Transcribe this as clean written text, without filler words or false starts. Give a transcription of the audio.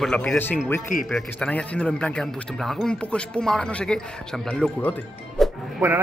Pues lo pides sin whisky, pero es que están ahí haciéndolo en plan que han puesto en plan algo un poco espuma ahora no sé qué. O sea, en plan locurote. Bueno, ahora